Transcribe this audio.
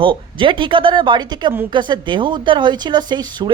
যে ঠিকাদারের বাড়ি থেকে মুকেশের দেহ উদ্ধার হয়েছিল সেই।